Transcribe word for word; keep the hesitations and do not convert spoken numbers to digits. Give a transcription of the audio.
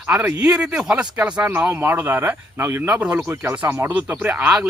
ಆದ್ರೆ ಈ ರೀತಿ ಹೊಲಸ್ ಕೆಲಸ ನಾವು ಮಾಡೋದಾರ ನಾವು ಇನ್ನೊಬ್ರ ಹೊಲಕ್ಕೆ ಹೋಗಿ ಕೆಲಸ ಮಾಡೋದು ತಪ್ಪ್ರಿ. ಆಗ್ಲೇ.